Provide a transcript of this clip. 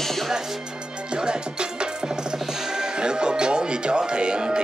Vô đây, vô đây. Nếu có bố như chó thiện thì.